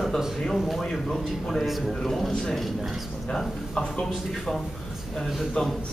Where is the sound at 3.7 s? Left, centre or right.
Centre.